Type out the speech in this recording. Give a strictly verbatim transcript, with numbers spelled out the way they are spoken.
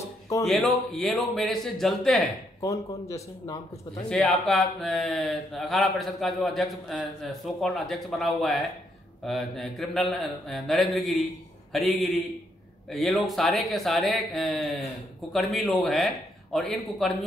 कौन? ये लोग ये लोग मेरे से जलते हैं। कौन कौन, जैसे नाम कुछ बताइए। जैसे आपका अखाड़ा परिषद का जो अध्यक्ष, सो कॉल्ड अध्यक्ष बना हुआ है, क्रिमिनल नरेंद्र गिरी, हरिगिरी, ये लोग सारे के सारे कुकर्मी लोग हैं और इन कुकर्मियों।